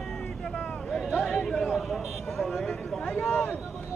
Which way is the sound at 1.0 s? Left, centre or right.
Centre.